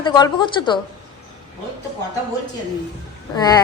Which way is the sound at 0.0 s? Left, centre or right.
Centre.